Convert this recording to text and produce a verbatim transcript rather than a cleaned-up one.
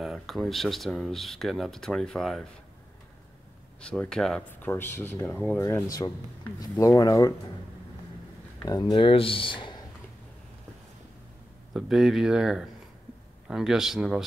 Uh, cooling system is getting up to twenty-five. So the cap, of course, isn't gonna hold her in, so it's blowing out. And there's the baby there. I'm guessing about